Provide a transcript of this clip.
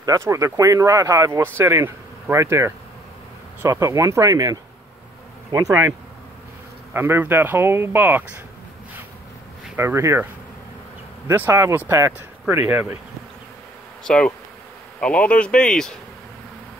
That's where the queen right hive was sitting right there. So I put one frame in, one frame. I moved that whole box over here. This hive was packed pretty heavy. So a lot of those bees